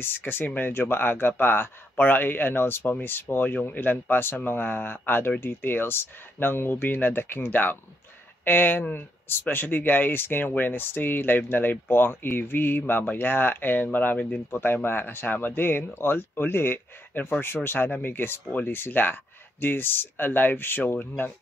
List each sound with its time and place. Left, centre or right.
0.0 s speech: left